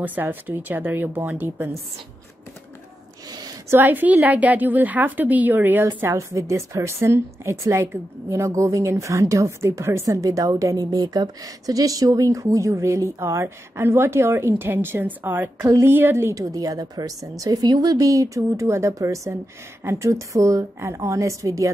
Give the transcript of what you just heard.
Selves to each other, your bond deepens. So I feel like that you will have to be your real self with this person. It's like, going in front of the person without any makeup. So just showing who you really are and what your intentions are clearly to the other person. So if you will be true to other person and truthful and honest with the